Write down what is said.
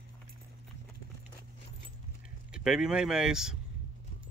Baby Maymays.